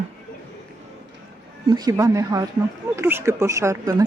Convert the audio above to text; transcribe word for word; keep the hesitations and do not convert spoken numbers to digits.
Ну, хіба не гарно? Ну, трошки пошарпане.